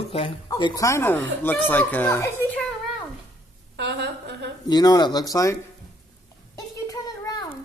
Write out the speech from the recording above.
Okay. It kind of looks like a... No, if you turn around. You know what it looks like? If you turn it around.